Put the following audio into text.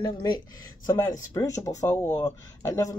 Never met somebody spiritual before, or I never